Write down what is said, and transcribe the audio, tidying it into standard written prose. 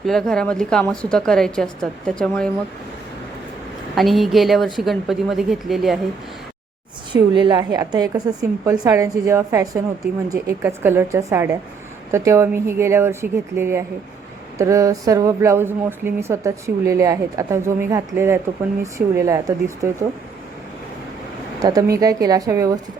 आपल्याला घरामधली कामंसुद्धा करायची असतात, त्याच्यामुळे मग. आणि ही गेल्या वर्षी गणपतीमध्ये घेतलेली आहे, शिवलेलं आहे. आता हे कसं सिम्पल साड्यांची जेव्हा फॅशन होती, म्हणजे एकाच कलरच्या साड्या, तर तेव्हा मी ही गेल्या वर्षी घेतलेली आहे. तर सर्व ब्लाऊज मोस्टली मी स्वतःच शिवलेले आहेत. आता जो मी घातलेला आहे तो पण मीच शिवलेला आहे, आता दिसतोय तो. तर आता मी काय केलं, अशा व्यवस्थित.